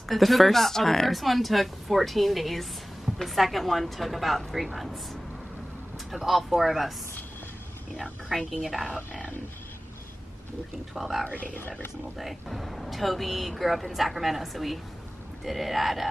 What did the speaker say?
The first time. The first one took 14 days. The second one took about 3 months of all four of us, you know, cranking it out and working 12-hour days every single day. Toby grew up in Sacramento, so we did it at